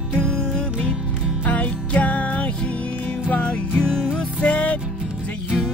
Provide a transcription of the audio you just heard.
To me. I can hear what you said. That you.